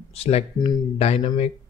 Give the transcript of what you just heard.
Selecting dynamic.